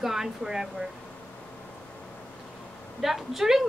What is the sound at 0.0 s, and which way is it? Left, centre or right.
Speech, centre.